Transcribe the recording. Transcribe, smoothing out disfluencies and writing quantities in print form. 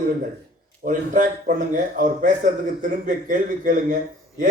இருங்கள், ஒரு இன்ட்ராக்ட் பண்ணுங்க, அவர் பேசுறதுக்கு திரும்பி கேள்வி கேளுங்க.